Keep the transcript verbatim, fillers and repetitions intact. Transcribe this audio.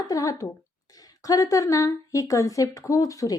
राहतो. खरं तर ना ही कन्सेप्ट खूप सुरेख.